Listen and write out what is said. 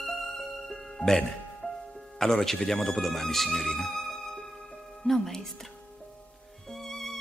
Bene. Allora ci vediamo dopodomani, signorina. No, maestro.